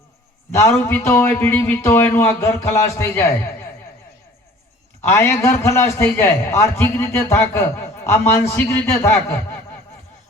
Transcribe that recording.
દારૂ પીતો હોય, બીડી પીતો હોય, એનું આ ઘર ખલાસ થઈ જાય, આ એ ઘર ખલાસ થઈ જાય. આર્થિક રીતે થાક, આ માનસિક રીતે થાક.